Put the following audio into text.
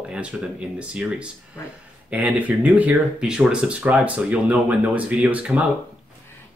Answer them in the series. Right. And if you're new here, be sure to subscribe so you'll know when those videos come out.